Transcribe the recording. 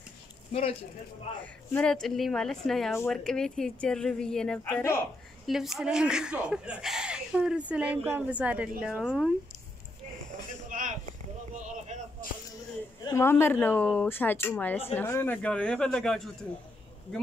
ምረጡልኝ ማለት ነው። ያው ወርቅ ቤት ሄጀር ብዬ ነበረ። ልብስ ላይ ሩዝ ላይ እንኳን ብዙ አይደለም። ማመር ነው ሻጩ ማለት ነው። ነጋዴ የፈለጋችሁትን።